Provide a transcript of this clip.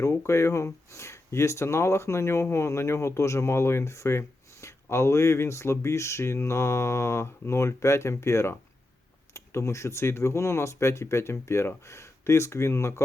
Його. Є аналог на нього теж мало інфи, але він слабіший на 0,5 ампера. Тому що цей двигун у нас 5,5 ампера. Тиск він.